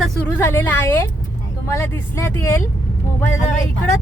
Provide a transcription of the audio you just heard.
सुरू झालेला आहे, तुम्हाला दिसण्यात येईल. मोबाईल जरा इकडं.